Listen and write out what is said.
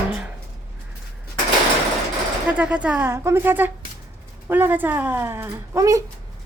가자, 가자. 꼬미 가자. 올라가자. 꼬미.